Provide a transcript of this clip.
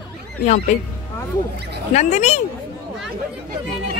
यहाँ पे। नंदिनी।